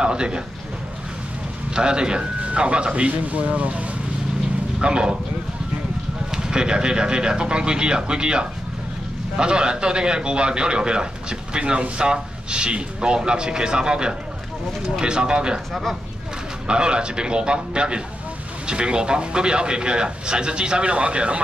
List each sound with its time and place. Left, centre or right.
0.0 s a man's voice: right
1.8 s a man's voice: right
4.7 s a man's voice: right
6.3 s a man's voice: centre
16.6 s a man's voice: right